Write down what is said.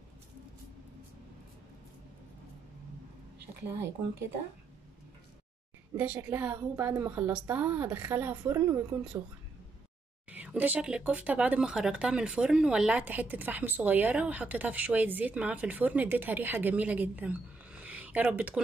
شكلها هيكون كده. ده شكلها اهو بعد ما خلصتها. هدخلها فرن ويكون سخن. وده شكل الكفتة بعد ما خرجتها من الفرن. ولعت حتة فحم صغيرة وحطيتها في شوية زيت معاها في الفرن، اديتها ريحة جميلة جدا. يا رب تكون.